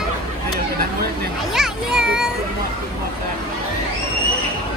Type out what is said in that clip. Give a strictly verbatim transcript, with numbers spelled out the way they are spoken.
Ayo, Ayo, yuk.